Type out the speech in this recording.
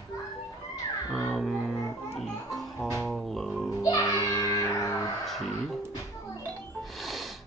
Ecology.